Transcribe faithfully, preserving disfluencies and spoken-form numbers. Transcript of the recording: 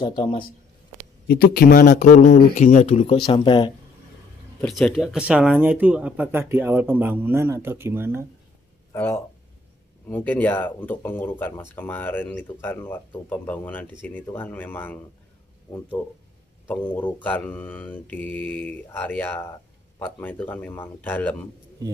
Atau Mas, itu gimana kronologinya dulu kok sampai terjadi kesalahannya itu, apakah di awal pembangunan atau gimana? Kalau mungkin ya untuk pengurukan, Mas, kemarin itu kan waktu pembangunan di sini itu kan memang untuk pengurukan di area Padma itu kan memang dalam.